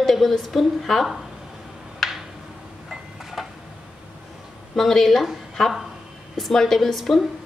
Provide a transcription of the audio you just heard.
Tablespoon half, Mangrela half small tablespoon.